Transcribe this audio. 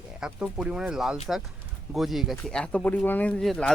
এত পরিমাণে লাল শাক গজিয়ে গেছে, এত পরিমাণে যে লাল।